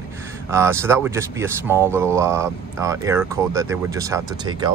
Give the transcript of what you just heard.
So that would just be a small little error code that they would just have to take out.